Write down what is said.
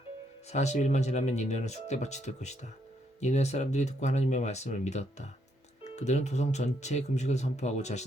40일만 지나면 니느웨는 쑥대밭이 될 것이다. 니느웨 사람들이 듣고 하나님의 말씀을 믿었다. 그들은 도성 전체의 금식을 선포하고 자신.